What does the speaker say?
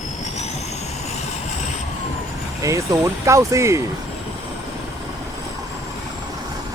A09C.